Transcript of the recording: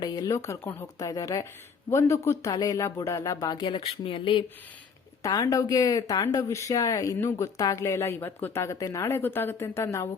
ಎಲ್ಲೋ ಕರ್ಕೊಂಡು ಹೋಗ್ತಾ ಇದ್ದಾರೆ. ಒಂದಕ್ಕೂ ತಲೆ ಇಲ್ಲ ಬುಡ ಇಲ್ಲ. ಭಾಗ್ಯಲಕ್ಷ್ಮಿಯಲ್ಲಿ ತಾಂಡವ್ ವಿಷಯ ಇನ್ನೂ ಗೊತ್ತಾಗ್ಲೇ ಇಲ್ಲ. ಇವತ್ತು ಗೊತ್ತಾಗುತ್ತೆ, ನಾಳೆ ಗೊತ್ತಾಗುತ್ತೆ ಅಂತ ನಾವು.